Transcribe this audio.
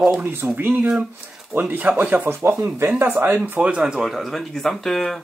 Auch nicht so wenige. Und ich habe euch ja versprochen, wenn das Album voll sein sollte, also wenn die gesamte